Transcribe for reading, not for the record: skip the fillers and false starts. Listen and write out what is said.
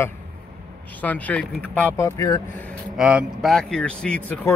Sunshade can pop up here. Back of your seats, of course.